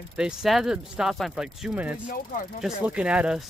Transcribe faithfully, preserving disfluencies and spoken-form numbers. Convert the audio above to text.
They sat at the stop sign for like two minutes, No cars, no just looking at us.